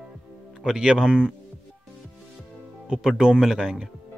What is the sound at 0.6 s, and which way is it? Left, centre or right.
Speech, centre.